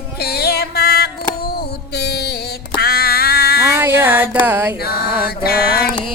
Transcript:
કે માગું તે થાય. દયા ધણી.